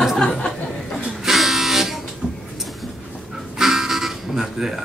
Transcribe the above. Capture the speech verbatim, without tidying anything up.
Märkte det.